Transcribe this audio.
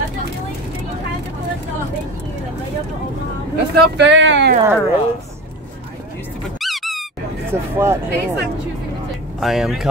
That's not fair! Yeah, it is. It's a flat hand. I am